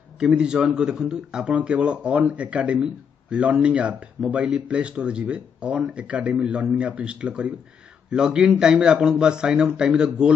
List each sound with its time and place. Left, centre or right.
0.2 s speech: centre